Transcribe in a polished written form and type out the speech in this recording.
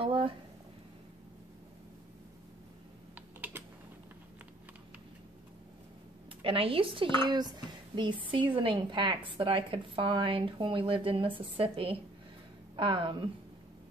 And I used to use these seasoning packs that I could find when we lived in Mississippi.